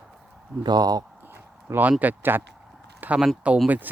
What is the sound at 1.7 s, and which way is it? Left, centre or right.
Speech, right.